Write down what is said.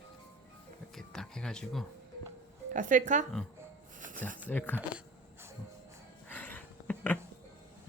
이렇게 딱 해가지고. 아, 셀카? 자, 셀카.